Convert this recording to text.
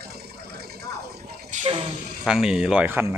ฝั่งนี้ 100 คันนะ